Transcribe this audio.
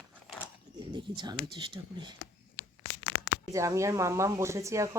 দেখি ছাড়ানোর চেষ্টা করি। যে আমি আর মাম্মাম বসেছি এখন।